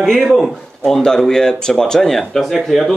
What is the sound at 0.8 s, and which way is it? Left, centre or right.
Speech, centre.